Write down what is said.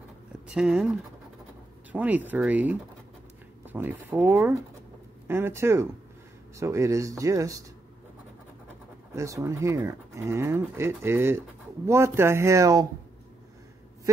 A 10, 23, 24, and a 2. So it is just this one here. And it is, what the hell?